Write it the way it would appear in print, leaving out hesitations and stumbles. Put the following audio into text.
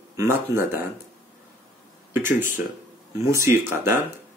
matnidan, uchinchisi musiqadan.